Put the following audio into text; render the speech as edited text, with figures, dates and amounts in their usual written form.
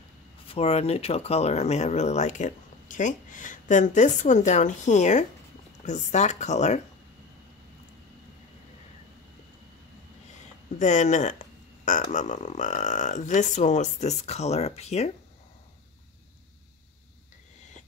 For a neutral color, I mean, I really like it. Okay, then this one down here is that color. Then this one was this color up here.